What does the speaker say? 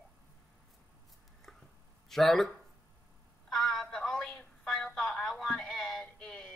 Charlotte? The only final thought I want to add is.